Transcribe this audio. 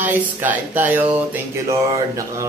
Guys, kain tayo. Thank you, Lord.